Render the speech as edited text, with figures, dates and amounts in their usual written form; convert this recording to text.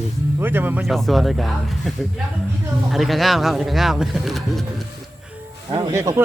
เฮ้ยจะมันมาหยอก สัดส่วนในการ อันนี้ก็งามครับ อันนี้ก็งาม โอเคขอบคุณ